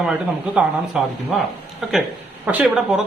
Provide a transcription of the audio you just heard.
നമുക്ക് കാണാൻ സാധിക്കുന്നതാണ്. ഓക്കെ, പക്ഷെ ഇവിടെ പുറത്ത്